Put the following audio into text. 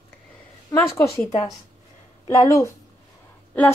Más cositas. La luz. La